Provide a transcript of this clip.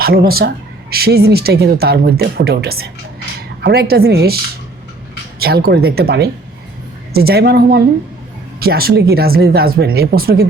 ভালোবাসা, সেই জিনিসটাই কিন্তু তার মধ্যে ফুটে উঠেছে। আমরা একটা জিনিস খেয়াল করে দেখতে পারি যে জাইমা রহমান কি আসলে কি রাজনীতিতে আসবেন, এই প্রশ্ন কিন্তু।